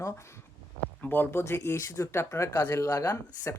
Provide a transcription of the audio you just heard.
বলবো যে এই সুযোগটা আপনারা কাজে লাগান।